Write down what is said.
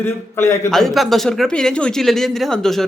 കളിയാക്കുന്നത്. അത് സന്തോഷ് വർക്കിയുടെ പേര് ഞാൻ ചോദിച്ചില്ലല്ലോ, എന്തിനാ സന്തോഷ്?